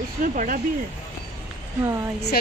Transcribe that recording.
उसमें बड़ा भी है। हाँ, ये।